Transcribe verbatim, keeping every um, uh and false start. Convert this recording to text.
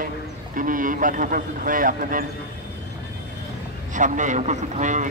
তিনি এই মাঠে উপস্থিত হয়ে আপনাদের সামনে উপস্থিত হয়ে।